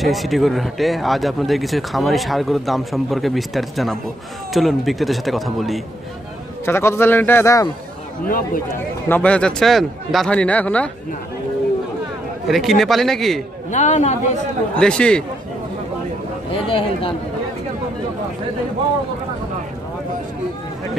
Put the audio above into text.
সেই সিটি গরুর হাটে আজ আপনাদের কিছু খামারি ষাঁড় গরুর দাম সম্পর্কে বিস্তারিত জানাবো। চলুন বিক্রেতার সাথে কথা বলি। চাচা কত চাইলেন এটা দাম? 90,000 চাচ্ছেন। দাঁত হয়নি না এখন? না। এটা কি নেপালি নাকি? না না, দেশি। দেশি। এই দেখেন দাম।